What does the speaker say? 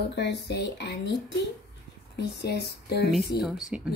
Girl say anything? Mrs. Darcy. Miss Darcy.